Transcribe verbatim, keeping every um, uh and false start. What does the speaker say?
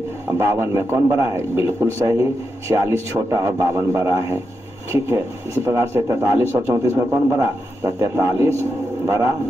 बावन में कौन बड़ा है? बिल्कुल सही, छियालीस छोटा और बावन बड़ा है। ठीक है, इसी प्रकार से तैतालीस और चौंतीस में कौन बड़ा? तो तैतालीस बड़ा।